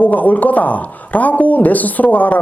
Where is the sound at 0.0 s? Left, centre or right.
Left.